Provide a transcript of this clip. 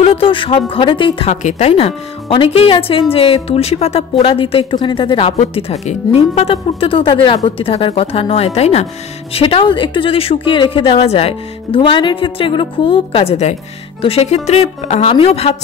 তো সব ঘরেতেই থাকে, তাই না? অনেকেই আছেন যে তুলসী পাতা পোড়া দিতে একটুখানি তাদের আপত্তি থাকে, নিম পাতা পুড়তে তো তাদের আপত্তি থাকার কথা নয়, তাই না? সেটাও একটু যদি শুকিয়ে রেখে দেওয়া যায়, ধুমায়নের ক্ষেত্রে এগুলো খুব কাজে দেয়। তো সেক্ষেত্রে আমিও ভাবছি।